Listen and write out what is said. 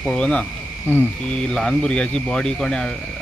पळोवना की ल्हान भुरग्याची बॉडी कोणें.